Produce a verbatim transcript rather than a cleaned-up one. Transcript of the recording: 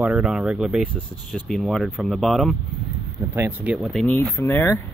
Water it on a regular basis. It's just being watered from the bottom. The plants will get what they need from there.